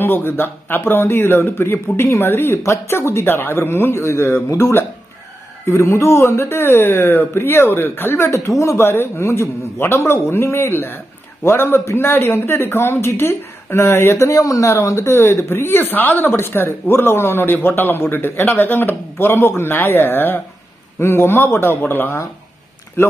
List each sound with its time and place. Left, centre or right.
0.0 s speech: left
8.7 s speech: left
14.3 s speech: left
15.0 s speech: left